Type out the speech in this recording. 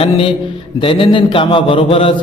यांनी दैनंदिन कामाबरोबरच.